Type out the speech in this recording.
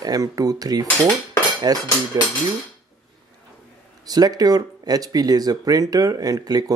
M234 SDW. Select your HP laser printer and click on